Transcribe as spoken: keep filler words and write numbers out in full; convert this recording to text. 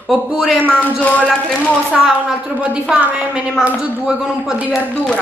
Oppure mangio la cremosa, ho un altro po' di fame, me ne mangio due con un po' di verdura.